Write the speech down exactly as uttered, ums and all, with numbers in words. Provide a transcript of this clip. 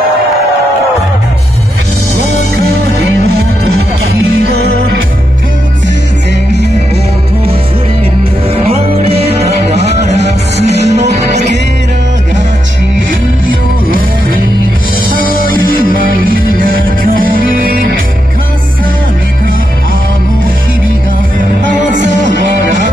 別れの時は突然訪れる。割れたガラスのかけらが散るように、曖昧な距離重ねたあの日々が嘲笑。